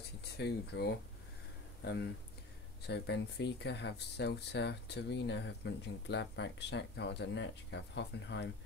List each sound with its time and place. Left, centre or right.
0.2 s speech: left
2.9 s speech: left